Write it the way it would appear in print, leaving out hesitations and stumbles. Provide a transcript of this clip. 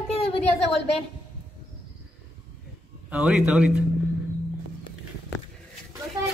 Que deberías de volver. Ahorita, ahorita.